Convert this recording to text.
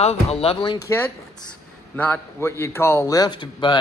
A leveling kit. It's not what you'd call a lift, but